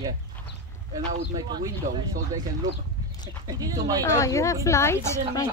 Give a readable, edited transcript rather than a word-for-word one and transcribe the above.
Yeah. And I would make a window so they can look into my Oh, you have lights.